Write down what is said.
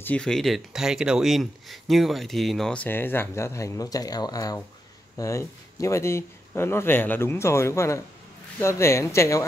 Chi phí để thay cái đầu in. Như vậy thì nó sẽ giảm giá thành, nó chạy ào ào. Đấy. Như vậy thì nó rẻ là đúng rồi đúng không ạ? Giá rẻ nó chạy ào.